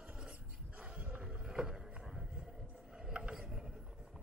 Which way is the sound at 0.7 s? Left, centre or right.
Right.